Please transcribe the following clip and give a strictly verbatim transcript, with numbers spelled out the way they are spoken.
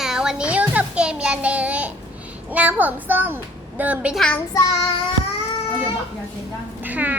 วันนี้อยู่กับเกมยาเนย นางผมส้มเดินไปทางซ้าย อย่าบอกอย่าเสียงดัง ค่ะ